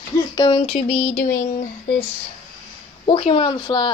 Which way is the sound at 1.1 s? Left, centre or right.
Left.